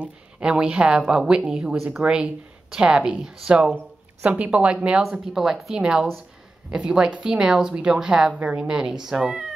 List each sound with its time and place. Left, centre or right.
0.0 s a woman's voice: centre
4.2 s speech: right
5.3 s a woman's voice: centre
8.4 s a woman's voice: right